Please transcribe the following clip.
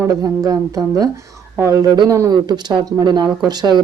ಮಾಡೋದು ಹೆಂಗೆ ಅಂತಂದು. ಆಲ್ರೆಡಿ ನಾನು ಯೂಟ್ಯೂಬ್ ಸ್ಟಾರ್ಟ್ ಮಾಡಿ 4 ವರ್ಷ.